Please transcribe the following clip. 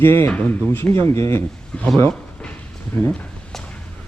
이게 너무 신기한 게 봐봐요. 대표님.